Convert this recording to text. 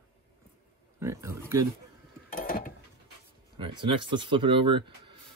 All right, that looks good. All right, so next let's flip it over.